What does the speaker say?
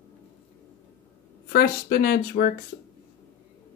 Fresh spinach works.